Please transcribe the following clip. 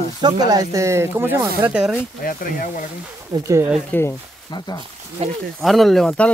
Zócala, ¿cómo se llama? Espérate, agarré. Allá trae agua la cosa. Hay que. Marta. Arnold, levantar.